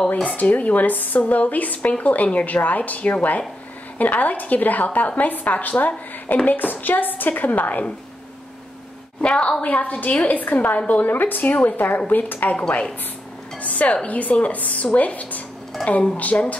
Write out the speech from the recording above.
Always do, you want to slowly sprinkle in your dry to your wet, and I like to give it a help out with my spatula and mix just to combine. Now all we have to do is combine bowl number 2 with our whipped egg whites. So using swift and gentle